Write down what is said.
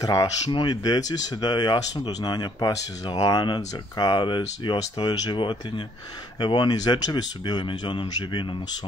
Strašno i deci se daje jasno do znanja pas je za lanac, za kavez i ostale životinje. Evo, oni zečevi su bili među onom živinom u.